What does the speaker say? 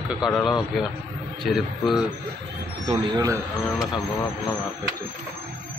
കടകളെ നോക്കിയാ ചെരുപ്പ്, തുണികൾ, അങ്ങനെയുള്ള സംഭവങ്ങളൊക്കെ ഉള്ള മാർക്കറ്റ്.